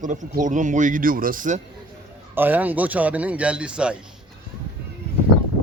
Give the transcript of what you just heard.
Tarafı kordon boyu gidiyor burası. Ayhan Goç abinin geldiği sahil.